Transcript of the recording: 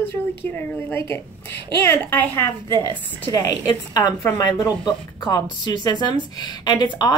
It's really cute. I really like it. And I have this today. It's from my little book called Seussisms, and it's